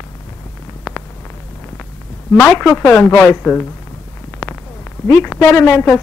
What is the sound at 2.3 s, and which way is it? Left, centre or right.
Speech, left.